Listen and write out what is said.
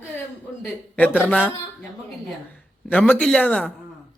ഉണ്ട്. എത്രണ്ണാ? ഞമ്മക്കില്ല. നമ്മക്കില്ലാന്നാ?